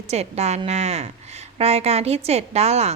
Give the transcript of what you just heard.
7 ด้านหน้า รายการที่ 7 ด้านหลัง